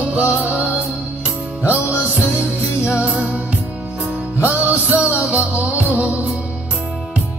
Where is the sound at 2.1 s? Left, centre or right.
Centre; by 6.2 s right.